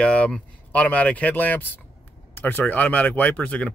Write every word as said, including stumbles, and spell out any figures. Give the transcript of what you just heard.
Um, automatic headlamps, or sorry, automatic wipers. They're gonna